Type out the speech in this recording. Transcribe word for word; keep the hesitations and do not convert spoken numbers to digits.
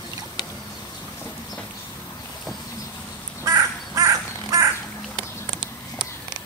(no speech)